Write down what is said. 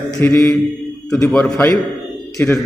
3 to the power 5, থ্রির।